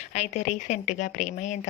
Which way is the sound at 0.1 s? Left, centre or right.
Left.